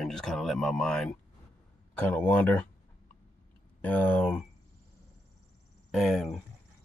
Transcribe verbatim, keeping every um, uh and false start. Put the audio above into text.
And just kinda let my mind kinda wander. Um, and.